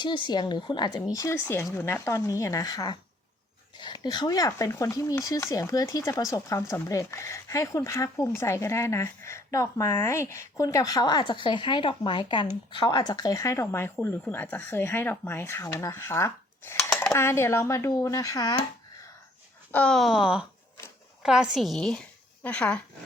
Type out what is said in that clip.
ชื่อเสียง หรือคุณอาจจะมีชื่อเสียงอยู่ณตอนนี้นะคะ หรือเขาอยากเป็นคนที่มีชื่อเสียงเพื่อที่จะประสบความสำเร็จ ให้คุณภาคภูมิใจก็ได้นะ ดอกไม้ คุณกับเขาอาจจะเคยให้ดอกไม้กัน เขาอาจจะเคยให้ดอกไม้คุณ หรือคุณอาจจะเคยให้ดอกไม้เขานะคะ เดี๋ยวเรามาดูนะคะ ราศีนะคะ